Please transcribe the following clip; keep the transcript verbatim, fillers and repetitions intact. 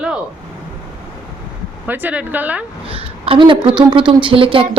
Hello, হয়েছে red colour? আমি না প্রথম প্রথম ছেলেকে একদম।